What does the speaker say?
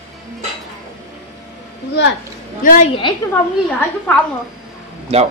Ghê, ghê vẽ cái phong với vẽ cái phong rồi. Đâu?